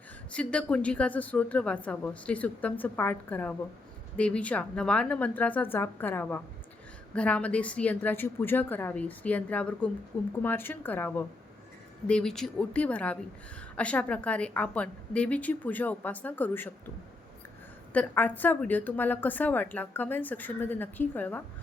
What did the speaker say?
सिद्ध कुंजिकाचं स्तोत्र वाचावं, श्रीसुक्तमचं पाठ करावं, देवीच्या नवान्न मंत्राचा जाप करावा, घरामध्ये श्रीयंत्राची पूजा करावी, श्रीयंत्रावर कुंकुमार्चन करावं, देवीची ओटी भरावी. अशा प्रकारे आपण देवीची पूजा उपासना करू शकतो. तर आजचा व्हिडिओ तुम्हाला कसा वाटला कमेंट सेक्शनमध्ये नक्की कळवा.